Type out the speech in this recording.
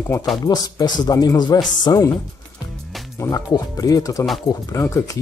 Encontrar duas peças da mesma versão, né? Uma na cor preta, outra na cor branca aqui.